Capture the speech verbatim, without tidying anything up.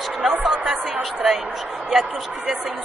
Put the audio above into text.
Que não faltassem aos treinos e àqueles que fizessem o